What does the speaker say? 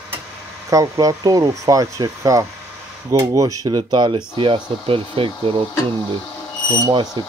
Calculatorul face ca gogoșile tale să iasă perfecte, rotunde, frumoase.